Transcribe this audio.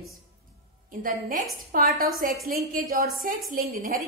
In the next part of sex linkage or sex linked inheritance.